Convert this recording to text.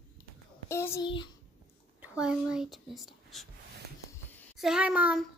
Izzy Twilight Mustache. Say hi, Mom.